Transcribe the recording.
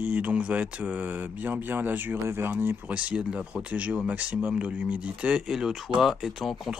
Qui donc va être bien lasuré, verni pour essayer de la protéger au maximum de l'humidité, et le toit est en contre.